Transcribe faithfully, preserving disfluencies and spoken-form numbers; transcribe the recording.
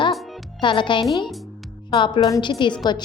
తలకాయని షాప్లో నుంచి తీసుకొచ్చి.